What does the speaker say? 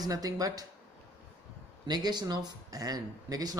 Nothing but negation of and. Negation.